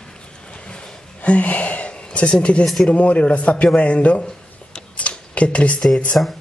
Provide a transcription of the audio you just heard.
Se sentite sti rumori, ora sta piovendo. Che tristezza.